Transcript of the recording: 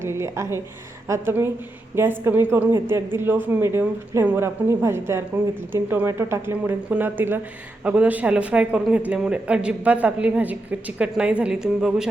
आहे. आता मी गॅस कमी करून घेते. अगदी लो मिडियम फ्लेमवर आपण ही भाजी तयार करून घेतली. तीन टोमॅटो टाकल्यामुळे पुन्हा तिला अगोदर शॅलो फ्राय करून घेतल्यामुळे अजिबात आपली भाजी चिकट नाही झाली. तुम्ही बघू शकता.